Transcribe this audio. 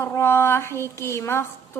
Rahiqi.